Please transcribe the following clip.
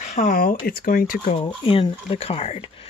How it's going to go in the card.